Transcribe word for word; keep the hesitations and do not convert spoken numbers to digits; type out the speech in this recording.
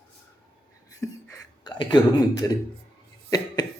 काय करू मी तरी?